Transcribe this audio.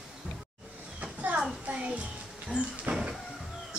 Sampai.